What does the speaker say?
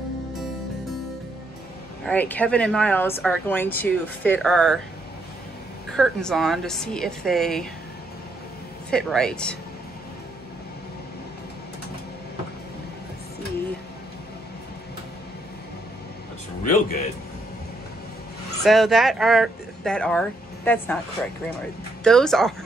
All right, Kevin and Miles are going to fit our curtains on to see if they fit right. Let's see. That's real good. So that's not correct grammar. Those are